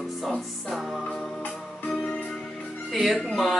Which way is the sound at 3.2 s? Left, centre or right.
Centre.